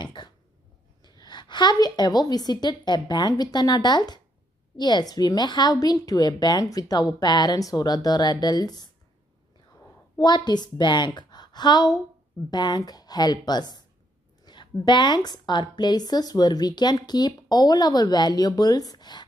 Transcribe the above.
Have you ever visited a bank with an adult? Yes, we may have been to a bank with our parents or other adults. What is bank? How bank help us? Banks are places where we can keep all our valuables.